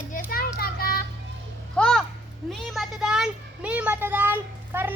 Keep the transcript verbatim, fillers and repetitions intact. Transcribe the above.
गरजेचं आहे काका. हो, मी मतदान मी मतदान.